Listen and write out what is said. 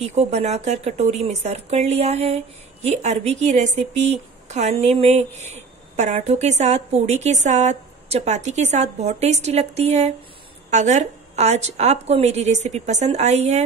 को बनाकर कटोरी में सर्व कर लिया है। ये अरबी की रेसिपी खाने में पराठों के साथ, पूड़ी के साथ, चपाती के साथ बहुत टेस्टी लगती है। अगर आज आपको मेरी रेसिपी पसंद आई है।